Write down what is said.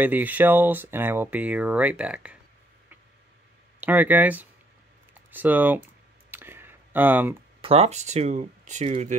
These shells, and I will be right back. Alright guys, so props to the